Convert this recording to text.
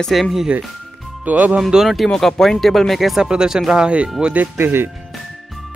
Same ही है। तो अब हम दोनों टीमों का पॉइंट टेबल में कैसा प्रदर्शन रहा है वो देखते हैं।